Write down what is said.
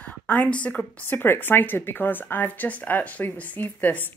I'm super, super excited because I've just actually received this.